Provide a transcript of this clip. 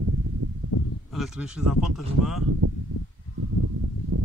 Elektroniczny zapłon to chyba.